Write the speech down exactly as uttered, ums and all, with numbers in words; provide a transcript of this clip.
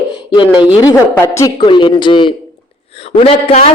என்னை இறுக பற்றிக்கொள் என்று. உனக்காக.